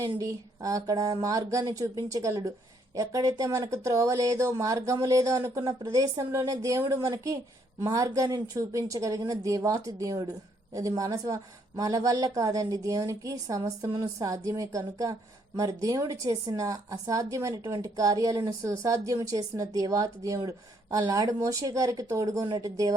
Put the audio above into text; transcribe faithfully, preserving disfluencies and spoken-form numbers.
అండి అక్కడ మార్గాన్ని చూపించగలడు. ఎక్కడైతే మనకు త్రోవ లేదో, మార్గము లేదో అనుకున్న ప్రదేశంలోనే దేవుడు మనకి మార్గాన్ని చూపించగలిగిన దేవాతి దేవుడు. అది మన మన వల్ల కాదండి, దేవునికి సమస్తమును సాధ్యమే. కనుక మరి దేవుడు చేసిన అసాధ్యమైనటువంటి కార్యాలను సుసాధ్యము చేసిన దేవాతి దేవుడు. ఆనాడు మోషే గారికి తోడుగా ఉన్నట్టు దేవా.